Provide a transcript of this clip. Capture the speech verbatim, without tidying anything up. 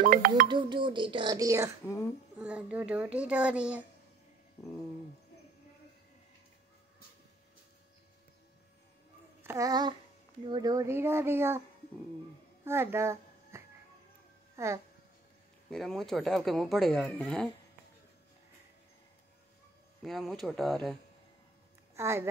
Do do do di da dia. Do do di da dia. Ah, do do di da dia. Ah da. Ah. मेरा मुंह छोटा है, आपके मुंह बड़े आ रहे हैं। मेरा मुंह छोटा आ रहा है।